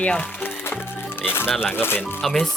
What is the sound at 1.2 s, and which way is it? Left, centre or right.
Speech, left.